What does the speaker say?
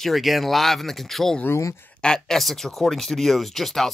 Here again, live in the control room at Essex Recording Studios, just outside.